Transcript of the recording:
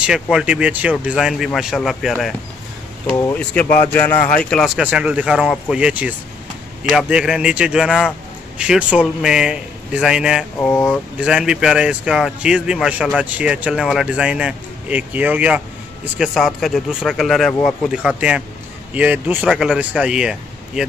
अच्छी है, क्वालिटी भी अच्छी है और डिज़ाइन भी माशाल्लाह प्यारा है। तो इसके बाद जो है ना हाई क्लास का सैंडल दिखा रहा हूँ आपको। ये चीज़ ये आप देख रहे हैं, नीचे जो है ना शीट सोल में डिज़ाइन है और डिज़ाइन भी प्यारा है इसका, चीज़ भी माशाल्लाह अच्छी है, चलने वाला डिज़ाइन है। एक ये हो गया। इसके साथ का जो दूसरा कलर है वो आपको दिखाते हैं। ये दूसरा कलर इसका ये है, ये।